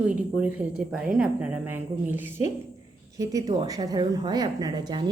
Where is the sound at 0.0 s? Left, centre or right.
Centre.